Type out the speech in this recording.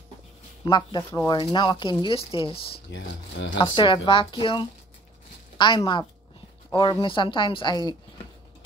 Mop the floor. Now I can use this. Yeah. After a vacuum, I mop. Or sometimes I